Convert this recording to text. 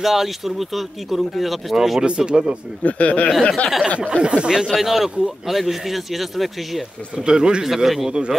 Dálíš tvorbu té korunky, nezapěstuješ. No, o 10 let asi. Během toho jednoho roku, ale je důležitý, že ten stromek přežije. To je důležité, to jako o tom žádný.